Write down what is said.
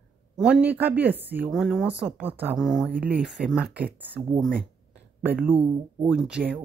Wọ́n ní kábíyèsí, wọ́n ní wọ́n support àwọn Ilé Ifẹ̀ market women pẹ̀lú oúnjẹ.